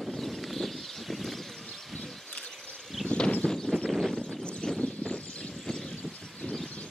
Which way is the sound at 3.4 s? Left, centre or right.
Centre.